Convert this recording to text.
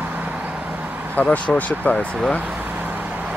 Хорошо считается, да?